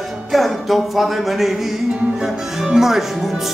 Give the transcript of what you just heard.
Canta o fado é maneirinha, mas muito.